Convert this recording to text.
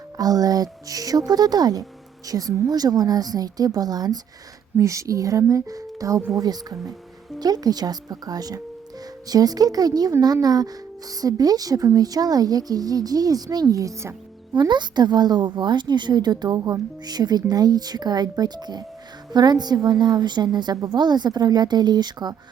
Але що буде далі? Чи зможе вона знайти баланс між іграми та обов'язками? Тільки час покаже. Через кілька днів Нана все більше помічала, як її дії змінюються. Вона ставала уважнішою до того, що від неї чекають батьки. Вранці вона вже не забувала заправляти ліжко.